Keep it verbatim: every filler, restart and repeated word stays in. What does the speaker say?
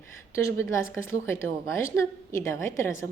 Тож, будь ласка, слухайте уважно і давайте разом.